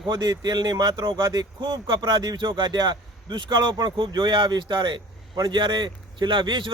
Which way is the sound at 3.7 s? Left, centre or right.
Right.